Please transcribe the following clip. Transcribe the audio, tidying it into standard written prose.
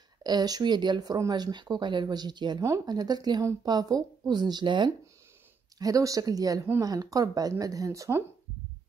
شوية ديال الفرomاج محكوك على الوجه ديالهم. أنا درت لهم pavot وزنجلان. هذا هو الشكل ديالهم عن قرب بعد ما دهنتهم.